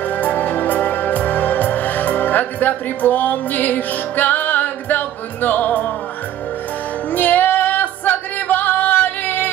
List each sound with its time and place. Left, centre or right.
0.1 s music: left
7.1 s music: left